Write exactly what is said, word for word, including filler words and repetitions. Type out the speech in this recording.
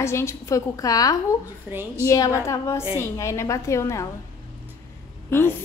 A gente foi com o carro de frente e ela tava assim, é. Aí né, bateu nela. Enfim.